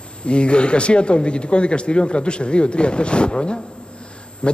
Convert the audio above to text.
Η διαδικασία των διοικητικών δικαστηρίων κρατούσε 2, 3, 4 χρόνια.